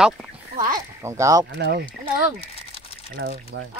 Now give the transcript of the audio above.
Không phải. Con cóc. Anh Ương. Anh Ương. Anh Ương.